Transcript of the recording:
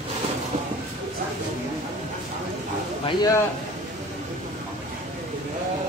Mày.